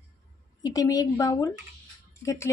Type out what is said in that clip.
इथे मी एक बाऊल घेतले.